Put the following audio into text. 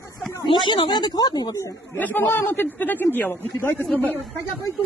Мужчина, вы адекватный вообще? Вы же, по-моему, під этим делом. Не кидайтесь на мене. Та я пойду.